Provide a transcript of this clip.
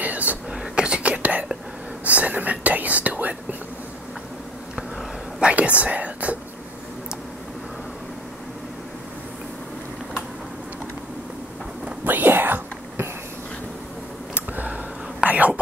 Is because you get that cinnamon taste to it. Like it says. But yeah, I hope.